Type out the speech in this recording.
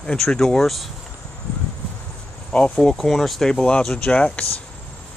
Entry doors. All four corner stabilizer jacks.